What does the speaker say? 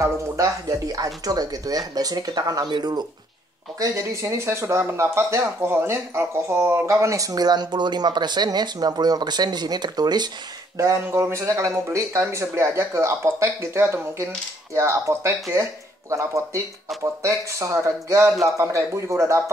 Terlalu mudah jadi hancur kayak gitu ya. Dari sini kita akan ambil dulu. Oke, jadi sini saya sudah mendapat ya alkoholnya. Alkohol berapa nih? 95% ya, 95% di sini tertulis. Dan kalau misalnya kalian mau beli, kalian bisa beli aja ke apotek gitu ya, atau mungkin ya apotek ya, bukan apotik, apotek seharga 8.000 juga udah dapat.